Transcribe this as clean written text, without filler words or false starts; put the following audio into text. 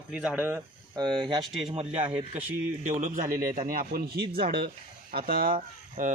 आपली झाडं ह्या स्टेजमधली आहेत, कशी डेव्हलप झालेली आहेत आणि आपण हीच झाडं आता.